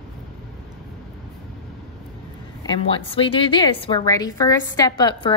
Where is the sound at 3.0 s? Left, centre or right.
Centre.